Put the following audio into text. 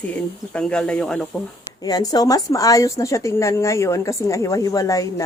Matanggal na yung ano ko. Ayan, so mas maayos na siya tingnan ngayon kasi nga hiwa-hiwalay na.